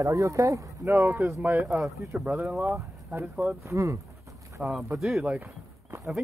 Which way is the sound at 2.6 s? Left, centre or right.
Right.